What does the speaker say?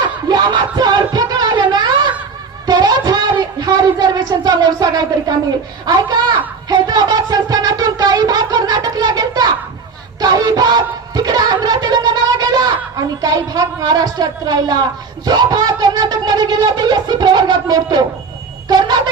यामागचा अर्थ कळाला ना, तरच हा रिझर्वेशनचा मोर्चा काहीतरी कामी येईल. ऐका, हैदराबाद संस्थानातून काही भाग कर्नाटकला गेलता, काही भाग तिकडे आंध्र तेलंगणाला गेला आणि काही भाग महाराष्ट्रात राहिला. जो भाग कर्नाटकमध्ये गेला ते एससी प्रवर्गात मोडतो. कर्नाटक.